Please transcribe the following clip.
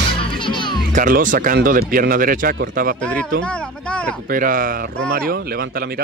Carlos sacando de pierna derecha, cortaba Pedrito, recupera Romario, levanta la mirada.